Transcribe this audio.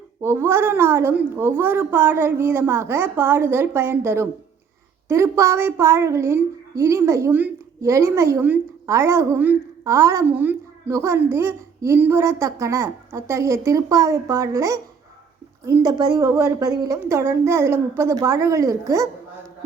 ஒவ்வொரு நாளும் ஒவ்வொரு பாடல் வீதமாக பாடுதல் பயன் தரும். திருப்பாவை பாடல்களின் இனிமையும் எளிமையும் அழகும் ஆழமும் நுகர்ந்து இன்புறத்தக்கன. அத்தகைய திருப்பாவை பாடலை இந்த பதிவு ஒவ்வொரு பதிவிலும் தொடர்ந்து அதில் 30 பாடல்கள் இருக்குது.